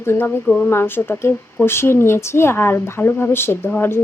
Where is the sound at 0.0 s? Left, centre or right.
Left.